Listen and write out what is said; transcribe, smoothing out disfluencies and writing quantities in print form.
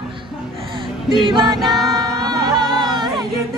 दीवाना।